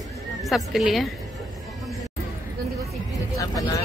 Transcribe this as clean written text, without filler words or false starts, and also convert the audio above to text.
सबके लिए।